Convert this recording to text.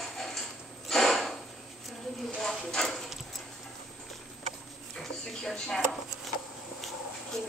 I'm gonna give you a walkie. It's a secure channel. Keep